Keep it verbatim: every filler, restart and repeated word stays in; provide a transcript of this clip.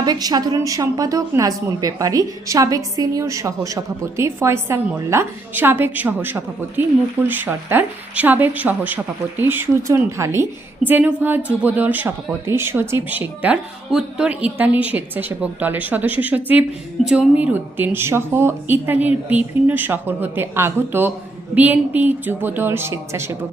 সাবেক সাধারণ সম্পাদক নাজমুল বেপারী, সাবেক সিনিয়র সহ সভাপতি ফয়সাল মোল্লা, সাবেক সহসভাপতি মুকুল সর্দার, সাবেক সহসভাপতি সুজন ঢালি, জেনোভা যুবদল সভাপতি সজীব শিকদার, উত্তর ইতালি স্বেচ্ছাসেবক দলের সদস্য সচিব জমির উদ্দিন সহ ইতালির বিভিন্ন শহর হতে আগত বিএনপি, যুবদল, স্বেচ্ছাসেবক।